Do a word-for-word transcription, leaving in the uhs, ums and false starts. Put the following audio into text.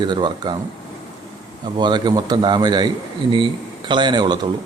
ചെയ്തൊരു വർക്കാണ്. അപ്പോൾ അതൊക്കെ മൊത്തം ഡാമേജായി, ഇനി കളയാനേ കൊള്ളത്തുള്ളൂ.